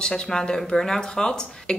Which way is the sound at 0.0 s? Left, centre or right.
Centre.